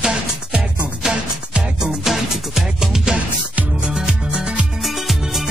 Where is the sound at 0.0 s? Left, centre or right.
Right.